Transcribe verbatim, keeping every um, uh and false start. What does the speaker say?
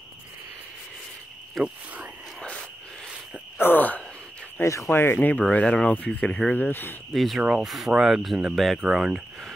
Oh. Oh, nice quiet neighborhood. I don't know if you could hear this. These are all frogs in the background.